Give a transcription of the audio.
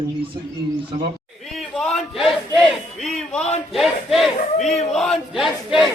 ఈ సభ. We want justice. We want justice. We want justice.